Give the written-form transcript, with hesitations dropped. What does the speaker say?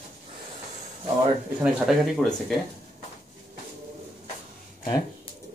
আমার এখানে ঘাটাঘাটি করেছে কে? হ্যাঁ।